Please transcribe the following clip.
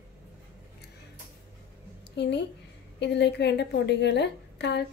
ഇനി ഇതിലേക്ക് വേണ്ട പൊടികൾ 1/4.